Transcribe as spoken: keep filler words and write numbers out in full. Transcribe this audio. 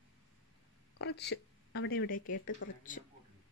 കുറച്ച് അവിടെ ഇവിടെയൊക്കെ ആയിട്ട് കുറച്ച്.